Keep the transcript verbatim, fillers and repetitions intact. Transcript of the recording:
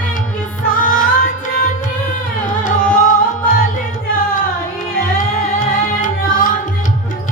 साजन को बल जाइए। नानक।